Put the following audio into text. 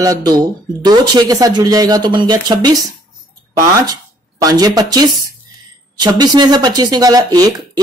2, 2 6 के साथ जुड़ जाएगा तो बन गया 26, 5 5 25, 26 में से 25 निकाला 1,